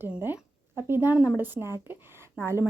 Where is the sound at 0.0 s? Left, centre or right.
Right.